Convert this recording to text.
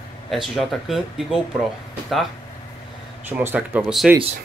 SJCAM e GoPro, tá? Deixa eu mostrar aqui pra vocês.